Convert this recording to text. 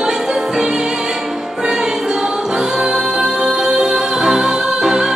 Voices sing, praise the Lord.